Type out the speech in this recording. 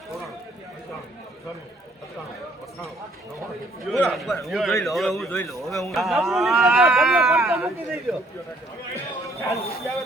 હું જોઈ લઉં હવે, હું જોઈ લઉં હવે હું. મૂકી દેજો.